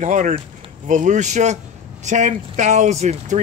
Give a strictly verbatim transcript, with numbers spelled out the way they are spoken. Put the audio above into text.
Hundred Volusia, ten thousand three.